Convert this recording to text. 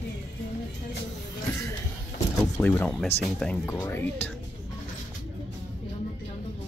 Hopefully we don't miss anything great.